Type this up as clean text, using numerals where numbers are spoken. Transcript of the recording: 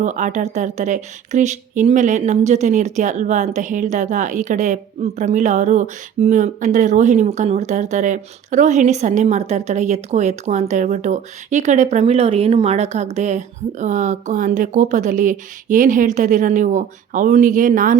ಆಟ ಆಡ್ತಾ ಇರ್ತಾರೆ. ಕ್ರಿಶ್, ಇನ್ಮೇಲೆ ನಮ್ಮ ಜೊತೆನೇ ಇರ್ತೀಯ ಅಲ್ವಾ ಅಂತ ಹೇಳಿದಾಗ ಈ ಕಡೆ ಪ್ರಮೀಳಾ ಅವರು ಅಂದರೆ ರೋಹಿಣಿ ಮುಖ ನೋಡ್ತಾ ಇರ್ತಾರೆ. ರೋಹಿಣಿ ಸನ್ನೆ ಮಾಡ್ತಾ ಇರ್ತಾಳೆ, ಎತ್ಕೋ ಎತ್ಕೋ ಅಂತ ಹೇಳ್ಬಿಟ್ಟು. ಈ ಕಡೆ ಪ್ರಮೀಳಾ ಅವ್ರು ಏನು ಮಾಡೋಕ್ಕಾಗದೆ ಅಂದರೆ ಕೋಪದಲ್ಲಿ, ಏನು ಹೇಳ್ತಾ ಇದ್ದೀರಾ ನೀವು, ಅವನಿಗೆ ನಾನು.